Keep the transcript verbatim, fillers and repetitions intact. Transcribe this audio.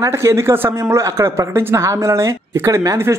కర్ణాటక ఎన్నికల సమయంలో అక్కడ ప్రకటించిన హామీలనే ఇక్కడ మేనిఫెస్టో.